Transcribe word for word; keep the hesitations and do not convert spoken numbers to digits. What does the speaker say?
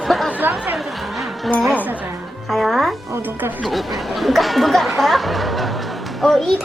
어, 주황색으로 네. 맛있어져요. 과연? 어, 눈깔. 눈깔, 눈깔 아파요? 어, 이.